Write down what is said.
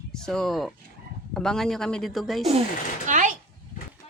So, abangan nyo kami dito, guys. Ay!